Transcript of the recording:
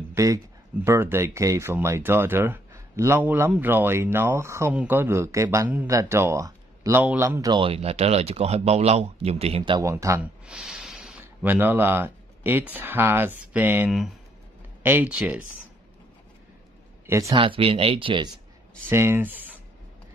Big birthday cake for my daughter. Lâu lắm rồi nó không có được cái bánh ra trò. Lâu lắm rồi là trả lời cho câu hỏi bao lâu, dùng thì hiện tại hoàn thành. Và nó là it has been ages. It has been ages since.